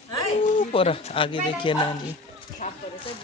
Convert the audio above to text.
पर आगे देखिए नानी।